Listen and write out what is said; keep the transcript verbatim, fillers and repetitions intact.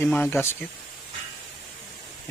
Yung mga gasket.